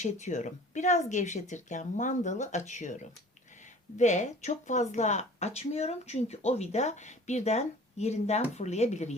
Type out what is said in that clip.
Gevşetiyorum. Biraz gevşetirken mandalı açıyorum. Ve çok fazla açmıyorum çünkü o vida birden yerinden fırlayabilir.